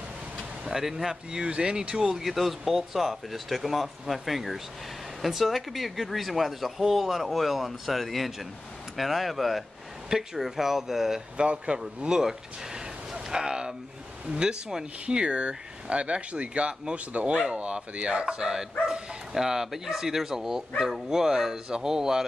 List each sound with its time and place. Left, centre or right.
0.7 s speech: centre
1.4 s speech: right
2.2 s speech: centre
11.3 s speech: right